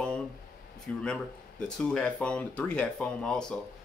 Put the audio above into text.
If you remember, the 2 had foam, the 3 had foam also.